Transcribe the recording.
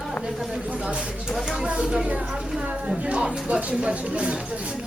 Де каналізація? Чи вас чисто завод? А, бачу, бачу, бачу.